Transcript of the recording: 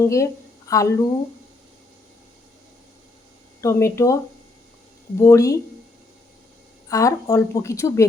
সঙ্গে আলু, টমেটো, বড়ি আর অল্প কিছু।